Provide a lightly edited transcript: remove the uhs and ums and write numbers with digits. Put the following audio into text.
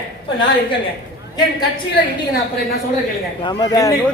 இப்ப நான் இருக்கேங்க என் கட்சியில இன்னைக்கு நான் சொல்றேன் கேளுங்க.